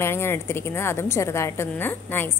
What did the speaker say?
ഞാൻ എടുത്തിരിക്കുന്നത്. അതും ചെറുതായിട്ടൊന്ന് നൈസ്.